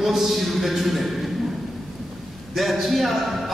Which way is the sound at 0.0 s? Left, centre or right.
Centre.